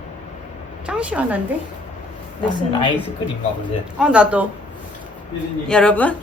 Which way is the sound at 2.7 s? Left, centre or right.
Centre.